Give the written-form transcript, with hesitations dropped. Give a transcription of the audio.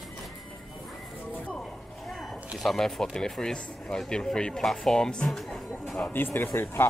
These are meant for deliveries, delivery platforms. These delivery platforms.